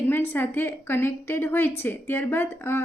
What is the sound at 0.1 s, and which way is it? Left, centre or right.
A woman's voice, left.